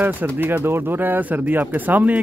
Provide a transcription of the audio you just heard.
सर्दी का दौर दौर है, सर्दी आपके सामने है।